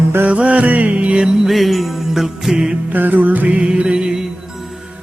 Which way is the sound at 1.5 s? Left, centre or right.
Centre.